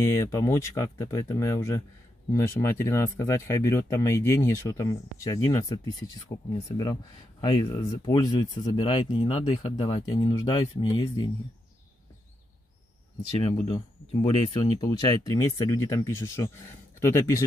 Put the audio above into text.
Помочь как-то, поэтому я уже думаю, что матери надо сказать, хай берет там мои деньги, что там 11 тысяч, сколько мне собирал, хай пользуется, забирает, мне не надо их отдавать, я не нуждаюсь, у меня есть деньги. Зачем я буду? Тем более, если он не получает 3 месяца, люди там пишут, что кто-то пишет,